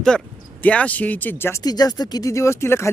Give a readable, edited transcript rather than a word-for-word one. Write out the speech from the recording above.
तर त्या शेळीचे जास्तीत जास्त किती दिवस तिला खाली?